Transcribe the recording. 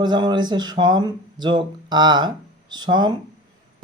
যেমন রয়েছে সম যোগ আ, সম।